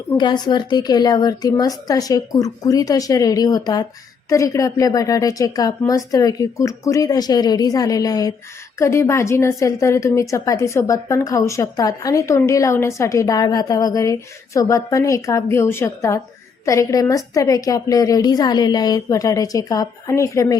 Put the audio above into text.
गॅसवरती केल्यावरती मस्त असे कुरकुरीत असे रेडी होतात. तर इकडे आपले बटाट्याचे काप मस्तपैकी कुरकुरीत असे रेडी झालेले आहेत. कधी भाजी नसेल तरी तुम्ही चपातीसोबत पण खाऊ शकतात आणि तोंडी लावण्यासाठी डाळ भाता वगैरे सोबत पण हे काप घेऊ शकतात. तर इकडे मस्तपैकी आपले रेडी झालेले आहेत बटाट्याचे काप आणि इकडे मी.